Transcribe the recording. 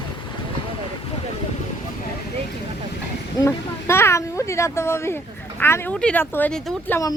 না, আমি উঠি না তো ভাবি, আমি উঠি না তো, এদিকে উঠলাম।